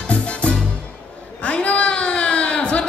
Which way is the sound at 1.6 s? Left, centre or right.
Left.